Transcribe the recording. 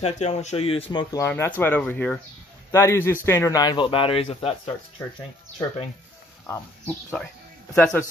Detector, I want to show you a smoke alarm. That's right over here. That uses standard 9-volt batteries if that starts chirping. Oops, sorry. If that starts